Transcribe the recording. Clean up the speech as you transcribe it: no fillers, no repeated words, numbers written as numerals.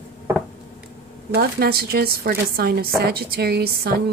Love messages for the sign of Sagittarius, Sun,